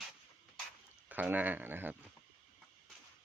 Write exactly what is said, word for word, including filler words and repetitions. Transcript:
ข้างหน้านะครับ